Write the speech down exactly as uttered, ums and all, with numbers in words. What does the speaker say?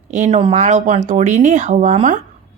એનો માળો પણ તોડીને હવામાં.